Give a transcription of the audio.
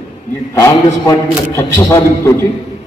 ఈ కాంగ్రెస్ పార్టీ మీద కక్ష సాధింపుతోటి.